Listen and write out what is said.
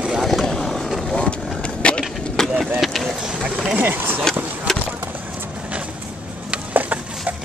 Drop that walk. What? Do that back hitch. I can't. Second.